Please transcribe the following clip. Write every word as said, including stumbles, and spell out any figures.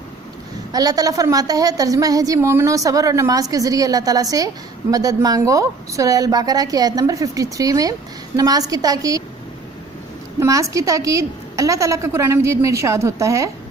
अल्लाह ताला फरमाता है, तर्जमा है जी, मोमिनो सब्र और नमाज के ज़रिए अल्लाह ताला से मदद मांगो। सूरह अल बक़रा की आयत नंबर तिरेपन में। नमाज की ताकीद नमाज की ताकीद अल्लाह ताला का कुरान मजीद में इरशाद होता है।